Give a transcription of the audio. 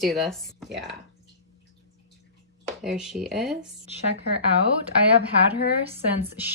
Do this. Yeah. There she is. Check her out. I have had her since